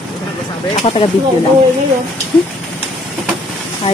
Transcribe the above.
Ako taga-video lang.